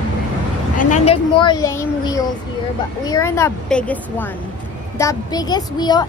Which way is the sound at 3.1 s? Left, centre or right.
Centre.